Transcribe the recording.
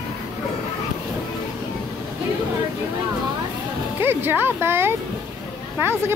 You are doing awesome. Good job, bud. Miles, look at